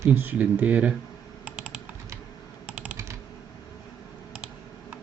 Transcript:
İnsülin değeri.